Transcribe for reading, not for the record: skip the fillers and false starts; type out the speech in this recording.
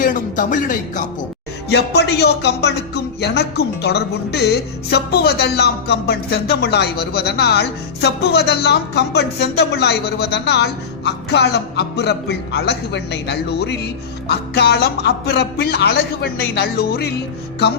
பேணும் தமிழினை காப்போம். எப்படியோ கம்பனுக்கும் எனக்கும் தொடர்புண்டு. செப்புவதெல்லாம் கம்பன் செந்தமிழாய் வருவதனால், செப்புவதெல்லாம் கம்பன் செந்தமிழாய் வருவதனால், அக்காலம் அப்பிறப்பில் அழகு வெண்ணை நல்லூரில், அக்காலம் அப்பிறப்பில் அழகு வெண்ணை நல்லூரில்.